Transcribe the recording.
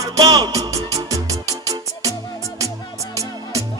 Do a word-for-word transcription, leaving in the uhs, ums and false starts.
About.